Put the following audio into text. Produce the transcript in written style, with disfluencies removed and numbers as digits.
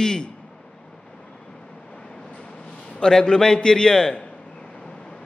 Au règlement intérieur.